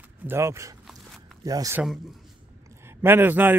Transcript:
Dobro. Mene znaju.